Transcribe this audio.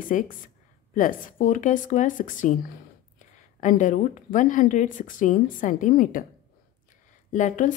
6 plus 4 का square 16, under root 116 centimetre. Lateral.